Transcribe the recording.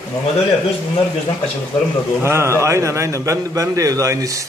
Normalde öyle yapıyoruz. Bunlar gözden kaçırdıklarım da doğru. Ha, aynen. Ben de evde aynı.